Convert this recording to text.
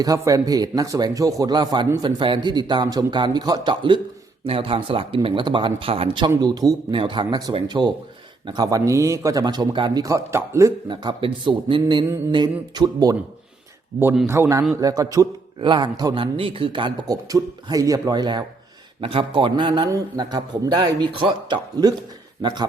ครับแฟนเพจนักแสวงโชคคนล่าฝันแฟนๆที่ติดตามชมการวิเคราะห์เจาะลึก แนวทางสลากกินแบ่งรัฐบาลผ่านช่อง YouTube แนวทางนักแสวงโชคนะครับวันนี้ก็จะมาชมการวิเคราะห์เจาะลึกนะครับเป็นสูตรเน้นๆเน้นชุดบน บนเท่านั้นแล้วก็ชุดล่างเท่านั้นนี่คือการประกบชุดให้เรียบร้อยแล้ว นะครับก่อนหน้านั้นนะครับผมได้วิเคราะห์เจาะลึกนะครับ